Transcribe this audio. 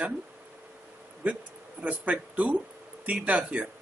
With respect to theta here.